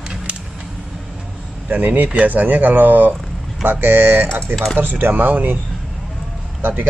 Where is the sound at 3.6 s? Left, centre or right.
Right.